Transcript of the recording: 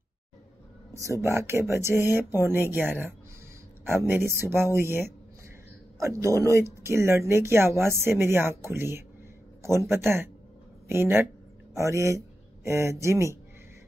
सुबह के बजे है 10:45। अब मेरी सुबह हुई है और दोनों की लड़ने की आवाज़ से मेरी आंख खुली है। कौन पता है? पीनट और ये जिमी।